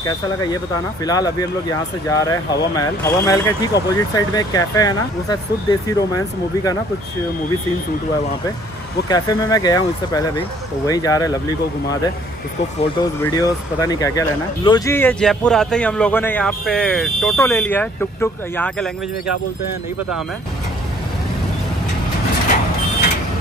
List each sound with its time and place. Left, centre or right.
0.0 s speech: centre
9.1 s speech: centre
13.0 s speech: centre